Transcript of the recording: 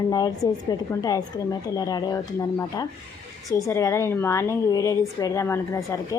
Night చేసి పెట్టుకుంటే ice cream అయితే ఇలా రెడీ అవుతుందన్నమాట. చూసారు కదా, నేను మార్నింగ్ వీడియో తీసి పెడదాం అనుకునేసరికి.